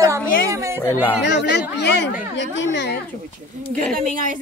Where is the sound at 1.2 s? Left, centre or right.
Left.